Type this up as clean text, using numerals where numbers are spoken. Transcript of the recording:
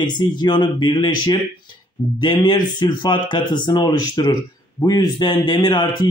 Eksi 2 iyonu birleşip demir sülfat katısını oluşturur. Bu yüzden demir artı